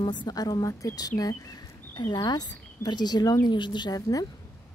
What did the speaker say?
Mocno aromatyczny las, bardziej zielony niż drzewny.